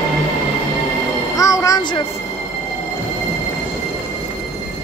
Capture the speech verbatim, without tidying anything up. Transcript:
А, оранжев.